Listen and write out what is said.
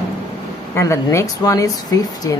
And the next one is 15.